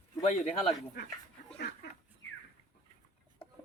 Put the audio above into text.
ভাই, দেখা লাগবো।